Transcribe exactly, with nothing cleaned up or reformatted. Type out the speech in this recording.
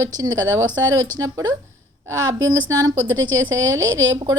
వచ్చింది కదా, ఒకసారి వచ్చినప్పుడు ఆ అభ్యంగ స్నానం పొద్దుటే చేసేయాలి. రేపు కూడా.